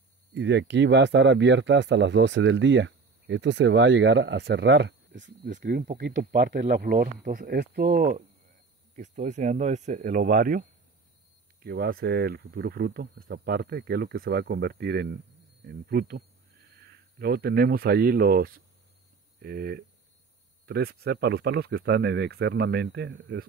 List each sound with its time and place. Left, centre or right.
0.3 s speech: right
11.6 s speech: right